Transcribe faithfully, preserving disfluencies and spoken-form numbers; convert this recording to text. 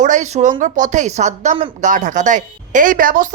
এই সুড়ঙ্গের পথেই সাদ্দাম গা ঢাকা দেয়। এই ব্যবস্থা।